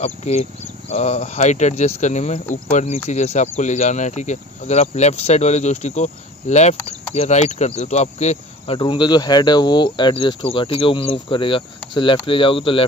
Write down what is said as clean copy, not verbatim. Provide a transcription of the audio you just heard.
आपके height adjust करने में, ऊपर नीचे जैसे आपको ले जाना है, ठीक है। अगर आप लेफ्ट साइड वाले जॉयस्टिक को लेफ्ट या राइट करते हो तो आपके ड्रोन का जो हेड है वो एडजस्ट होगा, ठीक है, वो मूव करेगा। जैसे लेफ्ट ले जाओगे तो लेफ्ट।